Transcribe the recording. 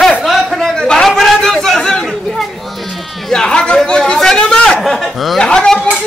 रखना का। बाप रे, तुम ससुर। यहाँ का पोजीशन है बे। यहाँ का।